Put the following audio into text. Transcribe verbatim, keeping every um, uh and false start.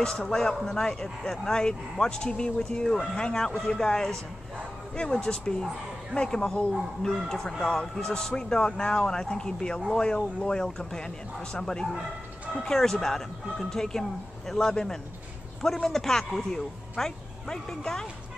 To lay up in the night at, at night and watch T V with you and hang out with you guys, and it would just be make him a whole new different dog. He's a sweet dog now, and I think he'd be a loyal, loyal companion for somebody who, who cares about him, who can take him, love him, and put him in the pack with you. Right? Right, big guy?